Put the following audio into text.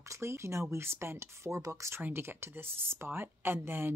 You know, we've spent 4 books trying to get to this spot, and then